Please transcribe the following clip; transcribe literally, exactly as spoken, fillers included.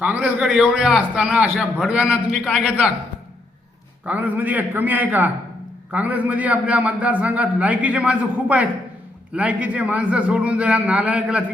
काँग्रेसकडे एवढे असताना अशा भडव्यांना तुम्ही काय घेतात? काँग्रेसमध्ये काय कमी आहे का? काँग्रेसमध्ये आपल्या मतदारसंघात लायकीचे माणसं खूप आहेत. लायकीचे माणसं सोडून जर ह्या नालायकाला.